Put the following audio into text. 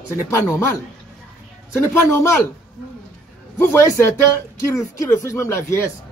Ce n'est pas normal. Ce n'est pas normal. Vous voyez certains qui refusent même la vieillesse.